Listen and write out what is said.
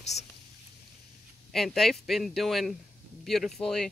And they've been doing beautifully.